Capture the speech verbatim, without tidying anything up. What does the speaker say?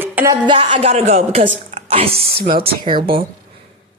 And after that, I gotta go because I smell terrible.